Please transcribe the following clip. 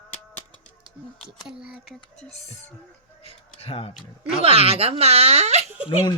నీకు ఎలాగ తీసు? రావట్లేదు. నువ్వు ఆగమ్మా. నువ్వు.